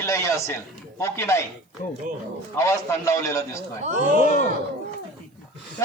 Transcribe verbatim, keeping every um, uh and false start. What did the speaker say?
असेल, हो की नाही? आवाज थंडावलेला दिसतोय.